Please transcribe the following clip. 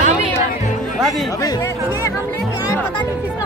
भाभी। ये हम लेके आए, पता नहीं किसका।